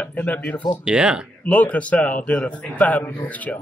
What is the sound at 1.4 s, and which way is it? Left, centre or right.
Speech, centre.